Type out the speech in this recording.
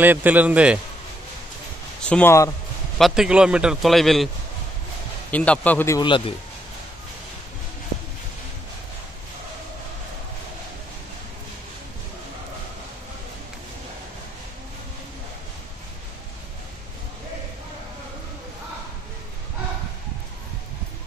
நிலையத்திலிருந்து சுமார் 10 கிலோமீட்டர் தொலைவில் இந்த பகுதி உள்ளது.